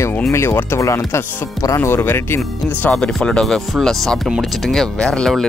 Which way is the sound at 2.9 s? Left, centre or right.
Centre.